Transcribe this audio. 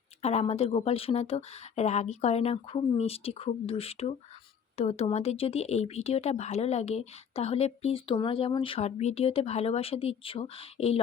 আর আমাদের গোপাল সোনা তো রাগই করে না, খুব মিষ্টি, খুব দুষ্টু। তো তোমাদের যদি এই ভিডিওটা ভালো লাগে তাহলে প্লিজ তোমরা যেমন শর্ট ভিডিওতে ভালোবাসা দিচ্ছ, এই।